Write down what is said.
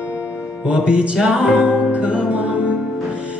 我比较渴望。